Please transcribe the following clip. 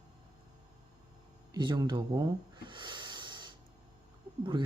이 정도고.